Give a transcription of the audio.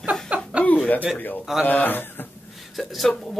Ooh, that's pretty old. I know. So.